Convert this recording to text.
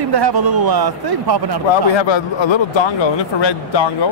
Seem to have a little thing popping out of the top. Well, we have a little dongle, an infrared dongle.